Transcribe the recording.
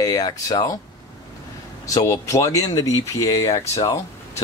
DPAXL. So we'll plug in the DPAXL to